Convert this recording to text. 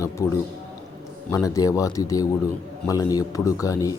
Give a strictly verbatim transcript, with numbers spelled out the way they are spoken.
అప్పుడు మన దేవాతి దేవుడు మనల్ని ఎప్పుడు కానీ.